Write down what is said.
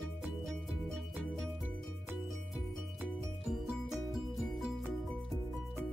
(no speech)